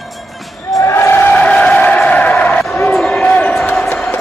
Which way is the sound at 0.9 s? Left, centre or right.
Left.